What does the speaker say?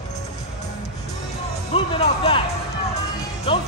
Movement off that. Don't.